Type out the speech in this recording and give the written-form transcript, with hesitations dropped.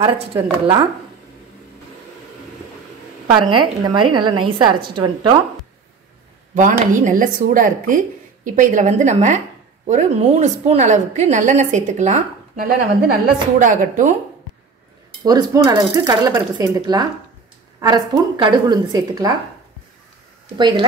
அரைச்சிட்டு வந்துடலாம். பாருங்கள், இந்த மாதிரி நல்லா நைஸாக அரைச்சிட்டு வந்துட்டோம். வாணலி நல்லா சூடாக இருக்குது. இப்போ இதில் வந்து நம்ம ஒரு 3 ஸ்பூன் அளவுக்கு நல்லெண்ணெய் சேர்த்துக்கலாம். நல்லெண்ணெய் வந்து நல்லா சூடாகட்டும். 1 ஸ்பூன் அளவுக்கு கடலைப்பருப்பு சேர்த்துக்கலாம். அரை ஸ்பூன் கடுகுளுந்து சேர்த்துக்கலாம். இப்போ இதில்